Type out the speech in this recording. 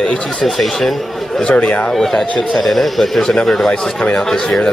The HDSensation is already out with that chipset in it, but there's a number of devices coming out this year.